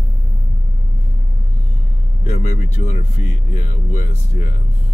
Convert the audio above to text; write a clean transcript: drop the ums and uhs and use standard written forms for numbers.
Yeah, maybe 200 feet. Yeah, west, yeah.